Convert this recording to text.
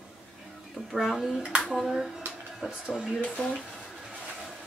A brownie color, but still beautiful.